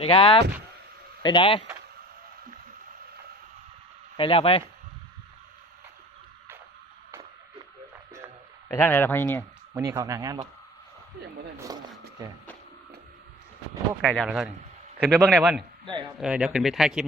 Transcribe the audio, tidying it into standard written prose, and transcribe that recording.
สวัสดีครับ เป็นไง ไปแล้วไป ไปทางไหนล่ะพ่อเนี่ย มื้อนี้เข้าหน้างานบ่ ยังบ่ทันเห็น โอเค โอ้ ใกล้แล้วล่ะตอนนี้ ขึ้นไปเบิ่งได้บ่นี่ ได้ครับ เออ เดี๋ยวขึ้นไปถ่ายคลิป